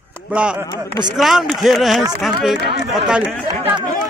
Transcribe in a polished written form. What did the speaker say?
बड़ा मुस्कुरान बिखेर रहे हैं इस स्थान पे और ताली।